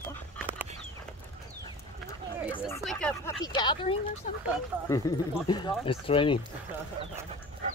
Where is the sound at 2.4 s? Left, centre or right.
Centre.